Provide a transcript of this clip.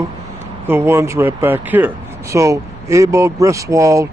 The ones right back here. So Abel Griswold.